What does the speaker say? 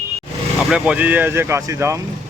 આપણે પહોંચી ગયા છે કાશીધામ.